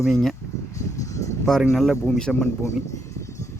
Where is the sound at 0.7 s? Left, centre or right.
Left.